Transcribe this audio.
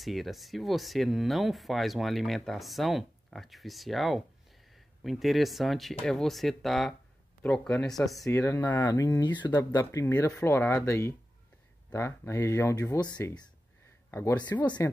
Cera. Se você não faz uma alimentação artificial, o interessante é você tá trocando essa cera no início da primeira florada aí, tá? Na região de vocês. Agora, se você